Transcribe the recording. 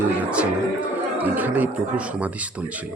যাচ্ছিলাম। এইখানেই প্রভুর সমাধিস্থল ছিল।